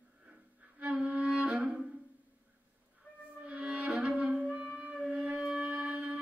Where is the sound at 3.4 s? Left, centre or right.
Centre.